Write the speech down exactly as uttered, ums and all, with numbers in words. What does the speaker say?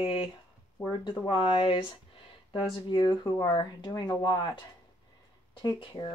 Word to the wise, those of you who are doing a lot, take care.